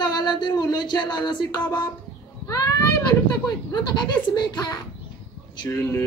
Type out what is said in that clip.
Le nto ingunotshelana siqabapha. Hayi mani mntakwethu, loo nto babezime ekhaya. Tyhini.